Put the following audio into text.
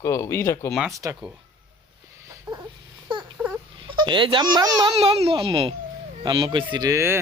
কো ইটা কো, মাছটা কো? এই যে আম্মু আম্মু আম্মু আম্মু আম্মু আম্মু কইছি রে।